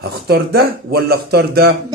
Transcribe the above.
هختار ده ولا اختار ده؟